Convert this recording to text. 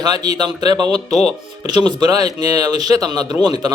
Бригаді там треба ото. Причому збирають не лише там на дрони та на